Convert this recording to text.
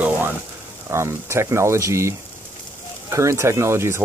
On technology, current technology is